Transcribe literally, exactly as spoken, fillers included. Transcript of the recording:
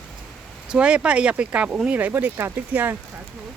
สวยป้าอยากไปกราบองค์นี้ไหลบ่ได้กราบจักเที่ย สาธุ